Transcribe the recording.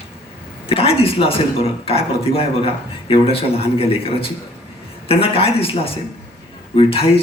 ते काय दिसलं असेल बरं? काय प्रतिभा आहे बघा एवढ्याशा लहानग्या लेकराची. त्यांना काय दिसलं असेल? विठाई.